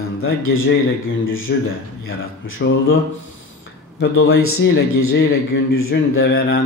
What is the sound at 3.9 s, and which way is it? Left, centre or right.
A man's voice, left.